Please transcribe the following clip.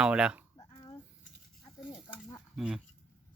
เอาแล้ว บ่เอา เอาตัวนี้ก่อนเนาะ